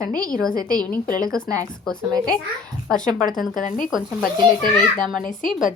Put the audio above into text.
అండి. ఈరోజు అయితే ఈవినింగ్ పిల్లలకు స్నాక్స్ కోసం అయితే వర్షం పడుతుంది కదండి, కొంచెం బజ్జీలు అయితే వేద్దామనేసి.